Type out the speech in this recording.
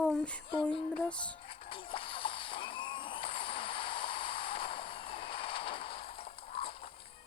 Olmuş bu oyun biraz.